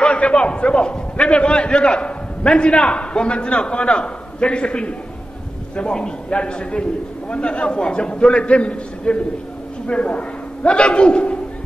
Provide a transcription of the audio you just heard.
Bon, c'est bon, c'est bon. Levez-vous. Regarde. Maintenant. Bon, maintenant, commandant. J'ai dit c'est fini. C'est bon. Il y a c'est 2 minutes. Commandant, un fois. Je vous donne 2 minutes, c'est 2 minutes. Suivez-moi. Levez-vous.